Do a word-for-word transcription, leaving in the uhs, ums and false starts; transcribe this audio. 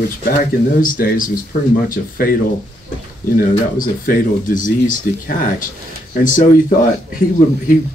Which back in those days was pretty much a fatal, you know, that was a fatal disease to catch. And so he thought he would, he.